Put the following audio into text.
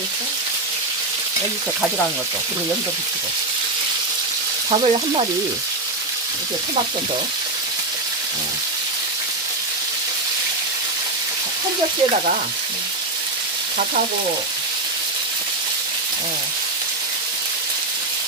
여기서 가져간 것도 그리고 여기도 붙이고 닭을 한 마리 이렇게 토막 쳐서 한 접시에다가 닭하고.